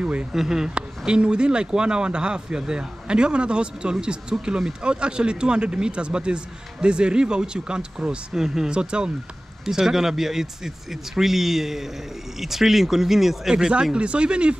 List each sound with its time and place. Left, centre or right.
0.0 s speech: right
0.3 s speech: centre
0.7 s speech: right
8.3 s speech: centre
8.6 s speech: right
9.7 s speech: centre
13.6 s speech: right